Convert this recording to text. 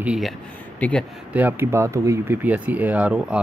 ही है। ठीक है, तो ये आपकी बात हो गई UPPSC ARO।